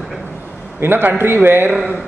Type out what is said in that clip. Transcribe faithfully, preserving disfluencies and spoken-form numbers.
In a country where